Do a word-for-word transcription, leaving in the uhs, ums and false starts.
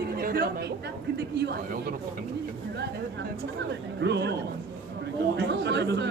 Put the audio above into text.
그런 게 있다. 근데 이 아, AirDrop도 괜찮긴. 불러야 되는 사람 최선을 다해. 그럼. 너무 멋있어요.